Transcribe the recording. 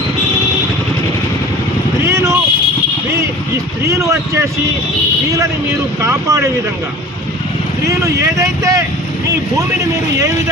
స్త్రీలు ఈ స్త్రీలు వచ్చేసి స్త్రీలని మీరు కాపాడే విధంగా, స్త్రీలు ఏదైతే మీ భూమిని మీరు ఏ విధంగా.